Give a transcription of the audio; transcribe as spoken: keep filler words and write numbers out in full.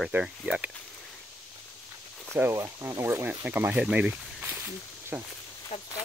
Right there. Yuck. So, uh, I don't know where it went. I think on my head, maybe. So.